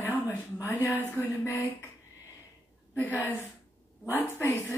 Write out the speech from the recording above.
How much money I was going to make, because let's face it,